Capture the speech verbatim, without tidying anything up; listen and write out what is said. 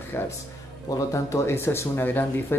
hercios. Por lo tanto, esa es una gran diferencia.